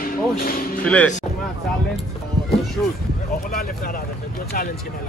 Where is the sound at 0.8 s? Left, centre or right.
Centre.